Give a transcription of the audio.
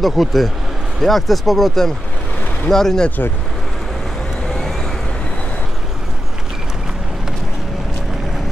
Do huty. Ja chcę z powrotem na ryneczek.